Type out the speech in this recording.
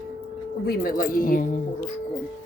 Вимила її Мгм. Порошком.